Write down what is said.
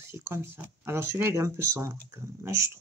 C'est comme ça. Alors celui-là, il est un peu sombre quand même, je trouve.